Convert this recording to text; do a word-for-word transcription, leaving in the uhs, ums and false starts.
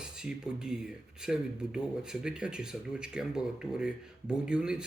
Ці події. Це відбудова, це дитячі садочки, амбулаторії, будівництво.